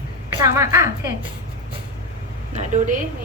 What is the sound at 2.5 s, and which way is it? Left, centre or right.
Speech, right.